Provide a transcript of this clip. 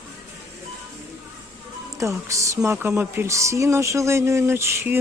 Так, з смаком апельсина, желейною.